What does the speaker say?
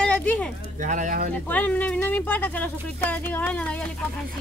Les dije. Déjala ya, Joelito. Después no me importa que los suscriptores digan, ay, la Nayeli ofensiva.